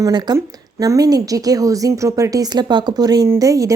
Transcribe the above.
வணக்கம். நம்ம இன்னைக்கு ஜிகே ஹவுசிங் ப்ராப்பர்ட்டிஸில் பார்க்க போகிற இந்த இடம்.